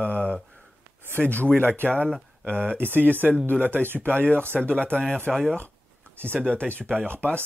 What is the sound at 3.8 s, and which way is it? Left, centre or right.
Speech, right.